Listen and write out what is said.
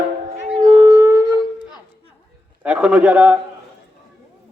এখনো যারা।